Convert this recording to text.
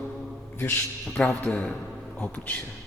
Wiesz, naprawdę obudź się.